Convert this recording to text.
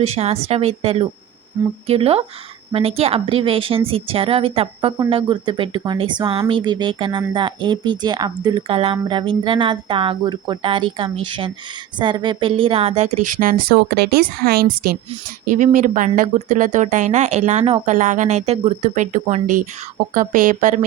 శాస్త్రవేత్తలు ముఖ్యులు మనకి అబ్రివేషన్స్ ఇచ్చారు, అవి తప్పకుండా గుర్తుపెట్టుకోండి. Swami Vivekananda, APJ Abdul Kalam, Rabindranath Tagore, Kothari commission, Sarvepalli Radhakrishnan, Socrates, Einstein. ఇవి మీరు బండ గుర్తులతోటైనా ఎలానో ఒకలాగానైతే గుర్తుపెట్టుకోండి. ఒక పేపర్.